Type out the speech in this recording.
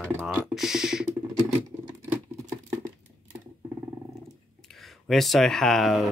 March. We also have